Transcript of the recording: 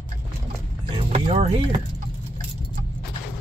And we are here.